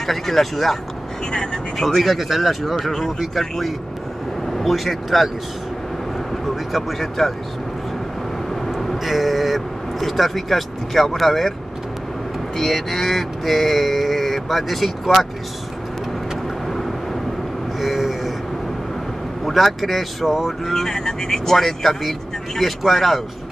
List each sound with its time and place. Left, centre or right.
0.0 s speech: centre
1.3 s vehicle: centre
1.8 s speech: centre
6.4 s speech: centre
8.6 s vehicle: centre
8.9 s speech: centre
12.5 s speech: centre
16.6 s vehicle: centre
17.7 s a sound: centre
19.4 s speech: centre
20.2 s a sound: centre
20.6 s speech: centre